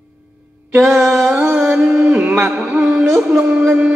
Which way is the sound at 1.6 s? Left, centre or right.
Centre.